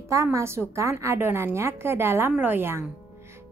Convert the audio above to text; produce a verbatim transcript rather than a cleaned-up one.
Kita masukkan adonannya ke dalam loyang.